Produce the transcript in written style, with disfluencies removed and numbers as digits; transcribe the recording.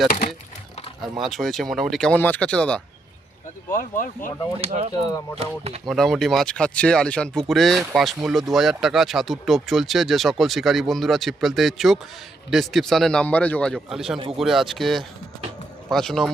আছে আর মাছ হয়েছে মোটামুটি। কেমন মাছ খাচ্ছে দাদা? মোটামুটি খাচ্ছে দাদা, মোটামুটি। মোটামুটি মাছ খাচ্ছে আলিশান পুকুরে। পাশ মূল্য 2000 টাকা। ছাতুর টোপ চলছে। যে সকল শিকারী বন্ধুরা ছিপ ফেলতে ইচ্ছুক, ডেসক্রিপশানের নাম্বারে যোগাযোগ। আলিশান পুকুরে আজকে 5 নম্বর।